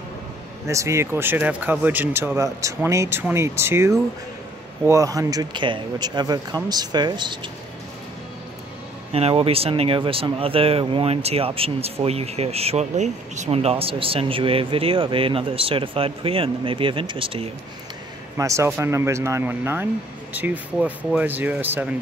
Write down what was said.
This vehicle should have coverage until about 2022 or 100K, whichever comes first. And I will be sending over some other warranty options for you here shortly. Just wanted to also send you a video of another certified pre-owned that may be of interest to you. My cell phone number is 919-244-07.